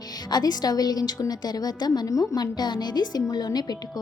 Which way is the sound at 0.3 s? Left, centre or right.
Left.